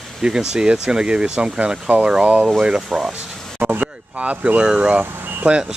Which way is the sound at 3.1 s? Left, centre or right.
Right.